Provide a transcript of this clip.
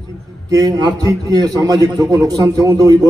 કે આર્થિક કે સામાજિક જેકો નુકસાન થયો હૂંદો, એ.